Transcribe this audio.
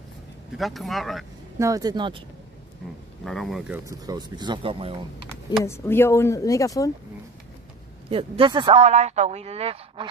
Did that come out right? No, it did not. I don't want to go too close because I've got my own. Yes, your own megaphone? Yeah, this is our life though. We live, we